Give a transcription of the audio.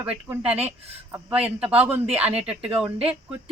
పెట్టుకుంటానే అబ్బా ఎంత బాగుంది అనేటట్టుగా ఉండే.